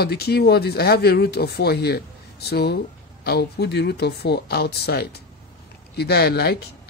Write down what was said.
The key word is I have a root of 4 here, so I will put the root of 4 outside. Either I like.